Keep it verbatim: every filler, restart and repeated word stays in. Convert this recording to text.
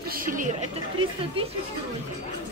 Тысяч лир. Это триста тысяч вроде.